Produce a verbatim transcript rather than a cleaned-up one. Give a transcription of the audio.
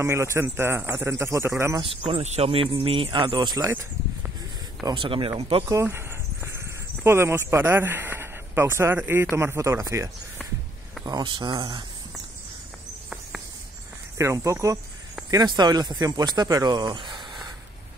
mil ochenta a treinta fotogramas con el Xiaomi Mi A dos Lite. Vamos a caminar un poco. Podemos parar, pausar y tomar fotografía. Vamos a tirar un poco. Tiene estabilización puesta, pero